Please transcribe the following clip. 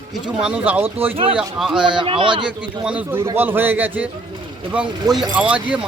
কিছু মানুষ আহত হয়েছে ওই আওয়াজে, কিছু মানুষ দুর্বল হয়ে গেছে এবং ওই আওয়াজে।